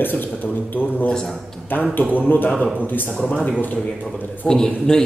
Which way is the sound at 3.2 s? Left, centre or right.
Left.